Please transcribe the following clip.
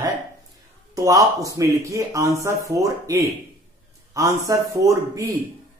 है तो आप उसमें लिखिए answer 4A, answer 4B।